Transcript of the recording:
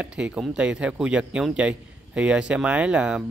Thì cũng tùy theo khu vực nha anh chị. Thì xe máy là.